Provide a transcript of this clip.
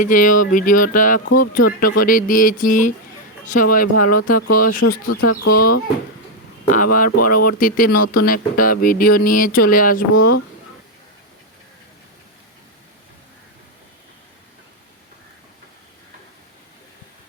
যেও। ভিডিওটা খুব ছোট্ট করে দিয়েছি। সবাই ভালো থাকো, সুস্থ থাকো। আবার পরবর্তীতে নতুন একটা ভিডিও নিয়ে চলে আসব।